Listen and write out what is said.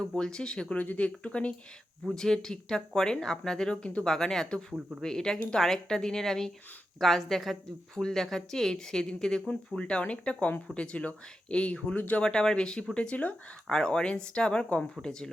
বলছি সেগুলো যদি একটুখানি বুঝে ঠিকঠাক করেন, আপনাদেরও কিন্তু বাগানে এত ফুল ফুটবে। এটা কিন্তু আরেকটা দিনের আমি গাছ ফুল দেখাচ্ছি। এই সেদিনকে দেখুন ফুলটা অনেকটা কম ফুটেছিল, এই হলুদ জবাটা আবার বেশি ফুটেছিল আর অরেঞ্জটা আবার কম ফুটেছিল।